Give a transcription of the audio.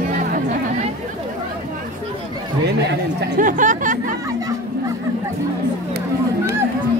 Ini ada yang cak.